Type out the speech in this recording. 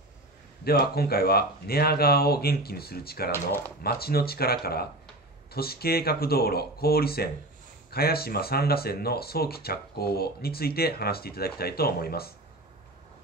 では今回は寝屋川を元気にする力の街の力から都市計画道路郡線茅島三羅線の早期着工をについて話していただきたいと思います。